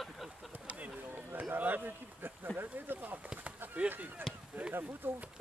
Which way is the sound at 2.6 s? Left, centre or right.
Right.